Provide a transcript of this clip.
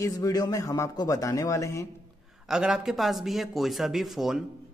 इस वीडियो में हम आपको बताने वाले हैं, अगर आपके पास भी है कोई सा भी फ़ोन।